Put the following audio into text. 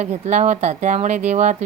घेतला होता. त्यामुळे देवा.